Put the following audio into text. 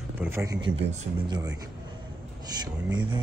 But if I can convince him into like showing me that.